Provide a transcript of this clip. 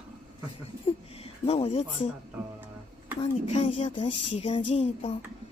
那我就吃。那你看一下，等洗干净一包。